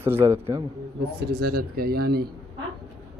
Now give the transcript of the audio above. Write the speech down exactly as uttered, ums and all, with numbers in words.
Быстрая зарядка mi? Быстрый зарядка, ya'ni.